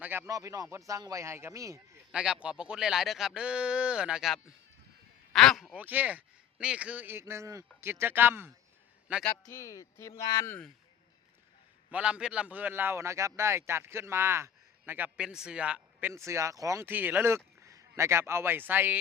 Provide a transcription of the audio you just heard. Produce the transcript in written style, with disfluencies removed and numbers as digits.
นะครับเนาะ พี่น้องเพิ่นสั่งไว้ให้ก็มีนะครับ ขอบพระคุณหลายๆ เด้อครับเด้อนะครับ อ้าว โอเค นี่คืออีกหนึ่งกิจกรรมนะครับ ที่ทีมงานหมอลำเพชรลำเพลินเรานะครับ ได้จัดขึ้นมานะครับ เป็นเสื่อของที่ระลึกนะครับ เอาไว้ใส่